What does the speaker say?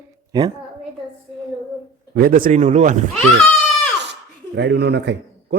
હે, વેદશ્રીનું લુવાનું છે. રાયડું ન નખાય.